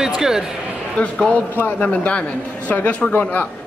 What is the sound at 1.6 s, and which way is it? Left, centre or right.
Speech, left.